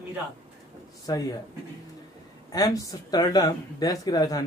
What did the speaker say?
अमीरात। सही है। एम्स्टर्डम डैश की राजधानी।